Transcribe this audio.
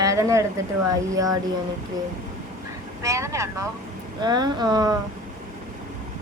വേദന എടുത്തിട്ട് വയ്യാടി എനിക്ക്. വേദനയുണ്ടോ? ആ.